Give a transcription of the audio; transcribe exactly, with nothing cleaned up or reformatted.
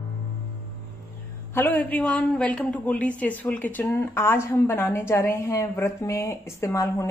Hello everyone, welcome to Goldie's Tasteful Kitchen. आज हम बनाने जा रहे हैं व्रत में इस्तेमाल होने।